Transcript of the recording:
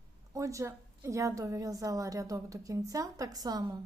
Отже, я дов'язала рядок до кінця, так само.